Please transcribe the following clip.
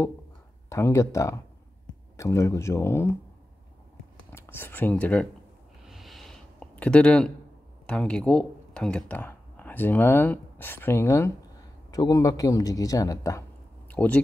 당겼다. 병렬 구조. 스프링들을 그들은 당기고 당겼다. 하지만 스프링은 조금밖에 움직이지 않았다. 오직.